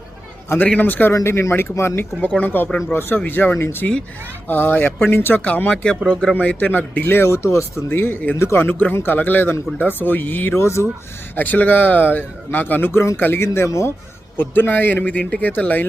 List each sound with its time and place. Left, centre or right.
0.8 s speech: left
1.1 s speech: left
8.6 s speech: left
10.6 s speech: left
11.3 s speech: left
14.3 s speech: left